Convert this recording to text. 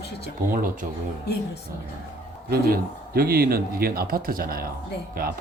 보시죠. 봉월로 쪽을. 예, 그렇습니다. 그러면 여기는 이게 아파트잖아요. 네. 그.